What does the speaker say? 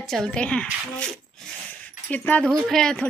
चलते हैं, इतना धूप है थोड़ी।